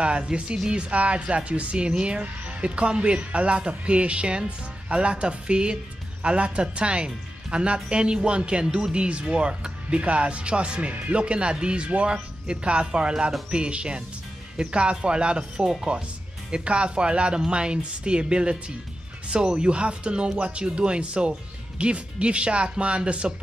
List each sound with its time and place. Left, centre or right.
0.0 s speech: right